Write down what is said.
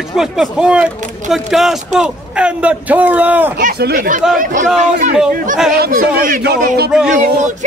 Which was before it, the gospel and the Torah. Absolutely. The gospel and the Torah.